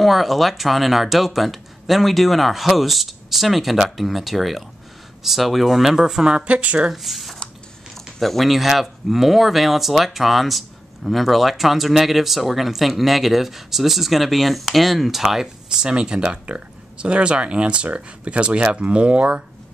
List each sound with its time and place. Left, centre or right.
0.0 s speech: centre
6.3 s speech: right
6.9 s speech: centre
15.8 s speech: right